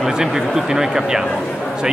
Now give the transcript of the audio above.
L'esempio che tutti noi capiamo. Se